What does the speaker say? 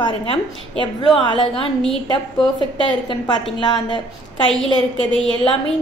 பாருங்கள், எவ்வளோ அழகாக நீட்டாக பர்ஃபெக்டாக இருக்குன்னு பார்த்தீங்களா? அந்த கையில் இருக்குது எல்லாமே.